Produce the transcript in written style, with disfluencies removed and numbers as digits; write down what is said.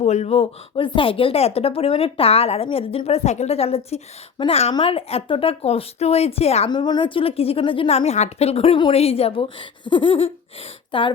বলবো, ওর সাইকেলটা এতটা পরিমাণে টাল, আর আমি এতদিন পরে সাইকেলটা চালাচ্ছি, মানে আমার এতটা কষ্ট হয়েছে, আমার মনে হচ্ছিলো কিছুক্ষণের জন্য আমি হার্ট ফেল করে মরেই যাব। তার।